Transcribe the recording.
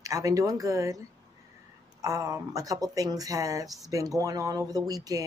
I've been doing good. A couple things has been going on over the weekend.